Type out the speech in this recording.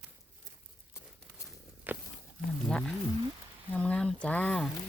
นั่นละ งามๆ จ้า